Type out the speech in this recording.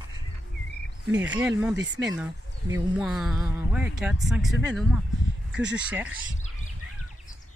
Mais réellement des semaines, hein. Mais au moins, ouais, 4, 5 semaines au moins, que je cherche.